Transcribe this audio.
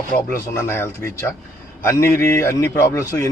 Problems ఉన్నాయి నా health రీత్యా. అన్ని ప్రాబ్లమ్స్.